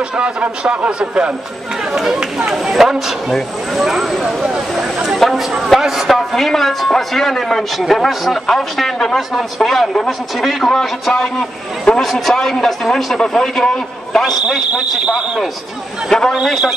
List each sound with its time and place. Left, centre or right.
0.1 s speech: centre
2.3 s a man's voice: centre
5.2 s a man's voice: centre
6.1 s a man's voice: centre
14.2 s a man's voice: centre
16.1 s a man's voice: centre